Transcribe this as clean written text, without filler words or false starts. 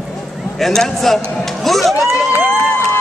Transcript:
And that's Luna with the